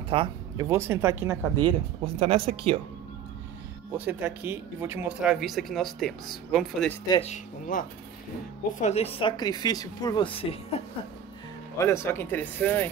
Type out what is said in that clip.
Tá? Eu vou sentar aqui na cadeira, vou sentar nessa aqui, ó. Vou sentar aqui e vou te mostrar a vista que nós temos. Vamos fazer esse teste? Vamos lá? Vou fazer esse sacrifício por você. Olha só que interessante.